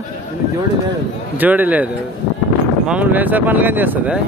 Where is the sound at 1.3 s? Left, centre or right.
Centre.